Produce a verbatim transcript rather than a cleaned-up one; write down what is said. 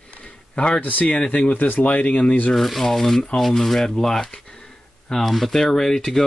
Hard to see anything with this lighting, and these are all in all in the red black. Um, but they're ready to go.